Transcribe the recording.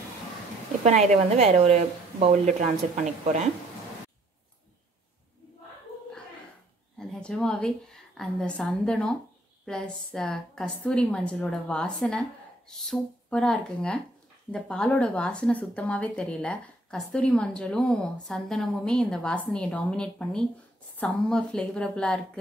இப்போ நான் இதை வந்து வேறு ஒரு பவுலில் ட்ரான்ஸ்ஃபர் பண்ணிக்க போகிறேன். நிஜமாவே அந்த சந்தனம் ப்ளஸ் கஸ்தூரி மஞ்சளோட வாசனை சூப்பராக இருக்குங்க. இந்த பாலோட வாசனை சுத்தமாகவே தெரியல. கஸ்தூரி மஞ்சளும் சந்தனமுமே இந்த வாசனையை டாமினேட் பண்ணி செம்ம ஃப்ளேவரபுளாக இருக்குது.